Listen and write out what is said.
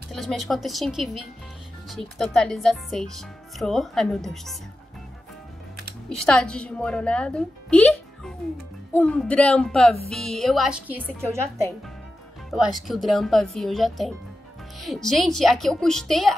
Pelas minhas contas tinha que vir. Tinha que totalizar 6. Ai, meu Deus do céu. Está desmoronado. E um Drampa V. Eu acho que esse aqui eu já tenho. Eu acho que o Drampa V eu já tenho. Gente, aqui eu custei.